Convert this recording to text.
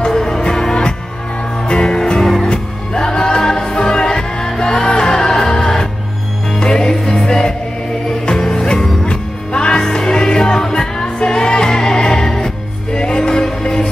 Love us forever, face to face. My city or mountain, stay with me.